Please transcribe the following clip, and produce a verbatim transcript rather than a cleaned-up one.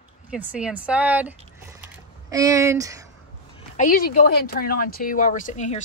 You can see inside. And I usually go ahead and turn it on too while we're sitting in here.